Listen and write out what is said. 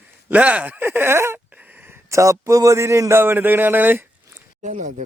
അല്ലേ? ചപ്പ് പൊതിന ഉണ്ടാവണം. ഇതെങ്ങനെയാണേ?